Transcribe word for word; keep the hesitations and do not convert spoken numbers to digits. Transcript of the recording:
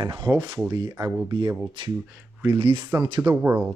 And hopefully I will be able to release them to the world.